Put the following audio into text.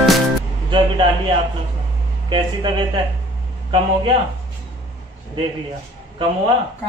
जो अभी डाली है आपने उसमें। कैसी तबीयत है? कम हो गया? देख लिया, कम हुआ?